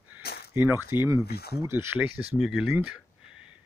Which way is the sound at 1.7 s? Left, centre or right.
Right.